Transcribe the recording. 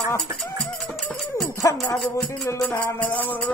నాకు పుట్టినల్లు నా అన్నదమ్ములు.